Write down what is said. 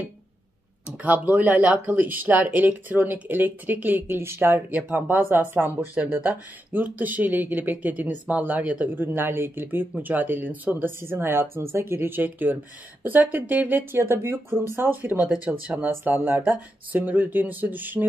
Kabloyla alakalı işler, elektronik, elektrikle ilgili işler yapan bazı aslan burçlarında da yurt dışı ile ilgili beklediğiniz mallar ya da ürünlerle ilgili büyük mücadelenin sonunda sizin hayatınıza girecek diyorum. Özellikle devlet ya da büyük kurumsal firmada çalışan aslanlarda sömürüldüğünüzü düşünüyorum.